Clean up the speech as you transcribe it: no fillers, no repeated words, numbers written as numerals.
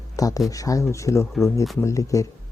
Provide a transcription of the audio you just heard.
তাতে সায়ও ছিল রঞ্জিত মল্লিকের।